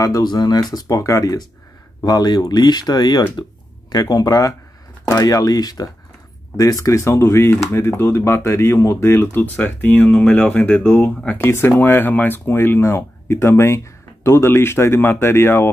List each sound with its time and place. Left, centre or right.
0.0 s speech: left
2.0 s speech: left
3.9 s speech: left
6.5 s speech: left
9.4 s speech: left
11.3 s speech: left